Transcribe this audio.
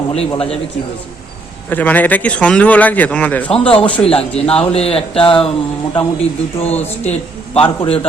হলেই বলা যাবে কি হয়েছে। আচ্ছা, মানে এটা কি সন্দেহ লাগছে তোমাদের? সন্দেহ অবশ্যই লাগছে, না হলে একটা মোটামুটি দুটো স্টেট পার করে ওটা।